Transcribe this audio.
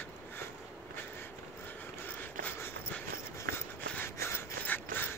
(no speech)